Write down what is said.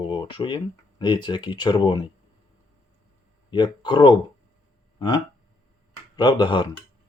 Скорочуємо. Дивіться, який червоний. Як кров. А? Правда гарно?